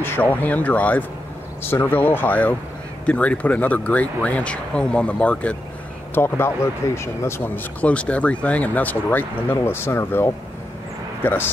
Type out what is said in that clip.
Shawhan Drive, Centerville, Ohio. Getting ready to put another great ranch home on the market. Talk about location. This one's close to everything and nestled right in the middle of Centerville. Got a